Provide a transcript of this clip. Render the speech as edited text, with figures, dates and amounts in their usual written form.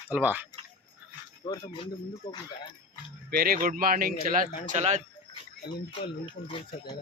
ಅಲ್ವಾ? Very good morning. ಚಲ ಚಲ.